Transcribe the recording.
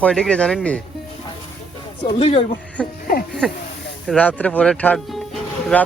কয় ডিগ্রি জানেননি? 40 হইব। রাত্রে পরে ঠান্ডা।